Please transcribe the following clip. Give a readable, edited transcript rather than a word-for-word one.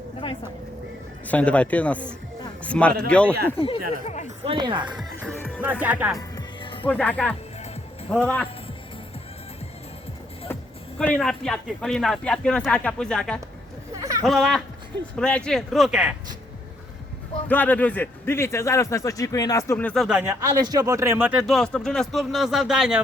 Давай, Соня. Соня, давай, ти у нас smart girl. Ще раз. Коліна, носяка, пузяка, голова. Коліна, п'ятки, коліна, п'ятки, носяка, пузяка. Голова, плечі, руки. Добре, друзі, дивіться, зараз нас очікує наступне завдання. Але щоб отримати доступ до наступного завдання,